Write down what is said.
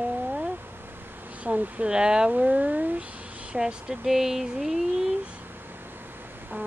Sunflowers, Shasta daisies.